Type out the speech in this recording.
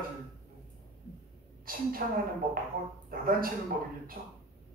칭찬하는 법하고 야단치는 법이겠죠.